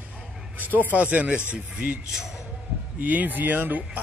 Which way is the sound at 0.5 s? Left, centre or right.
Right.